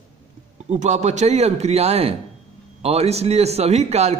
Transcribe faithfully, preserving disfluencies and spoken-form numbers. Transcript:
उपापचयी अभिक्रियाएं और इसलिए सभी कार्य।